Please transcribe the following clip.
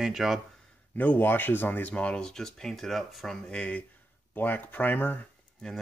Paint job. No washes on these models, just painted up from a black primer and